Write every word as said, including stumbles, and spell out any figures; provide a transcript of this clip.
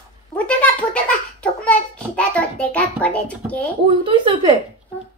보다가 보다가 조금만 기다려. 내가 꺼내줄게. 오, 이거 또 있어, 옆에.